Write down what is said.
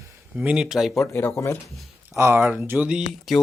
Mini tripod এরকমের। আর যদি কেউ